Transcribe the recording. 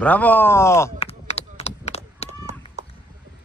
Brawo!